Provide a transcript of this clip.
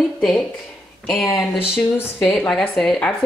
Thick, and the shoes fit. Like I said, I